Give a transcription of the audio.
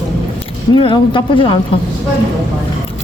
여기 나쁘진 않다.